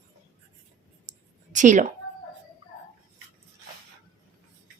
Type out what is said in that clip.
ছিল।